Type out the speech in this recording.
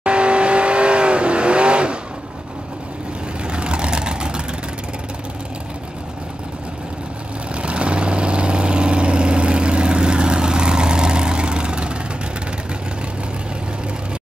(no speech)